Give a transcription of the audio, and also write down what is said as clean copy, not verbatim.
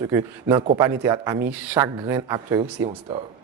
Nan konpani teyat Ami, chak grenn aktè yo se yon star.